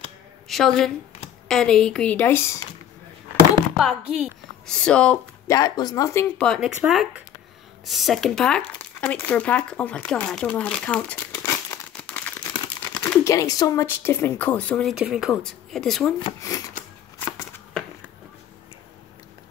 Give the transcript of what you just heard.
Sheldon, and a Greedy Dice. Opagi. So that was nothing, but next pack, second pack, I mean third pack. Oh my god, I don't know how to count. We're getting so much different codes, so many different codes. We got this one.